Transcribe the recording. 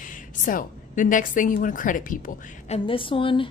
So the next thing you want to credit people, and this one